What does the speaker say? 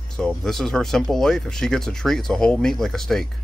So this is her simple life. If she gets a treat, it's a whole meat like a steak.